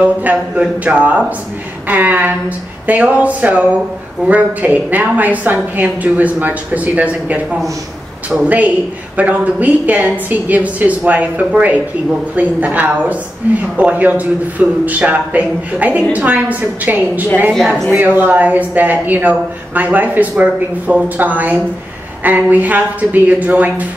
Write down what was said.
Both have good jobs, and they also rotate. Now my son can't do as much because he doesn't get home till late, but on the weekends he gives his wife a break. He will clean the house or he'll do the food shopping. I think times have changed. Men have realized that, you know, my wife is working full time and we have to be a joint